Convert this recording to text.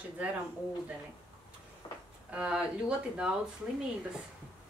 Dzeram ūdeni. Ļoti daudz slimības.